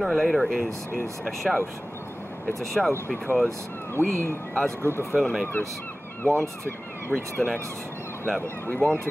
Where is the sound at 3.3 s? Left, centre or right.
Right.